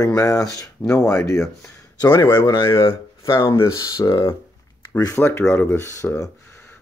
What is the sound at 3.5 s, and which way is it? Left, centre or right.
Speech, left.